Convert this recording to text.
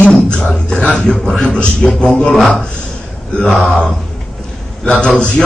Intraliterario, por ejemplo, si yo pongo la traducción